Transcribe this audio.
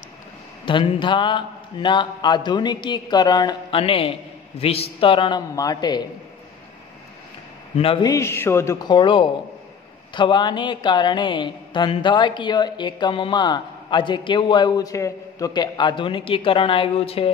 ધંધાના આધુનિકીકરણ અને વિસ્તરણ માટે નવી શોધખોળો થવાને કારણે ધંધાકીય એકમમાં આજે કેવું આવ્યું છે? તો કે આધુનિકીકરણ આવ્યું છે.